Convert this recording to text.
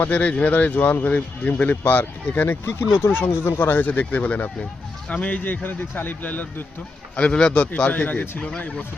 আমাদের এই ঝিনাইদহ জোয়ান valley dream valley park, এখানে কি কি নতুন সংযোজন করা হয়েছে দেখতে পেলেন আপনি? আমি এই যে এখানে দেখছি আলিফ লাইলার দৈত্য। আলিফ লাইলার দত্ত, আর কি কি ছিল না, এবছর।